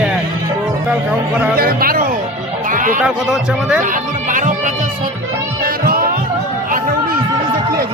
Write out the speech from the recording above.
Total count করা হবে। 12। Total কত হচ্ছে আমাদের? 12 5 17 18 19 19 কি আছে?